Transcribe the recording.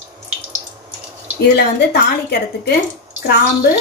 இதில் வந்து தாளிக்கிறதுக்கு கிராம்பு,